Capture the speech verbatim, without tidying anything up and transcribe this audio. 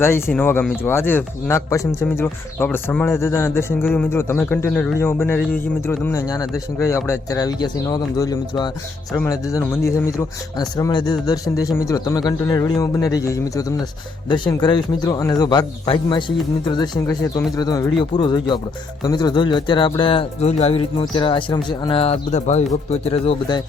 જાય છે નવાગામ મિત્રો. આજે નાગપાંચમ છે મિત્રો, તો આપણે સરમાળિયા દાદાના દર્શન કર્યું મિત્રો. તમે કન્ટિન્યુ વિડીયોમાં બનાવી રહ્યો છે મિત્રો. તમને અહીંયાના દર્શન કરી. આપણે અત્યારે આવી ગયા છે નવાગામ. જોઈ લો મિત્રો, આ સરમાળિયા દાદાનું મંદિર છે મિત્રો, અને સરમાળિયા દાદા દર્શન દેશે મિત્રો. તમે કન્ટિન્યુ વિડીયોમાં બનાવી રહેજો છે મિત્રો, તમને દર્શન કરાવીશ મિત્રો. અને જો ભાગ ભાગમાં છે મિત્રો દર્શન કરશે તો મિત્રો તમે વિડીયો પૂરો જોઈજો આપણો. તો મિત્રો જોઈ લો, અત્યારે આપણે જોઈ લો આવી રીતનું અત્યારે આશ્રમ છે અને આ બધા ભાવિ ભક્તો અત્યારે જો બધા.